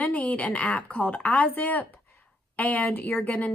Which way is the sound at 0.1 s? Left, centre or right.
Left.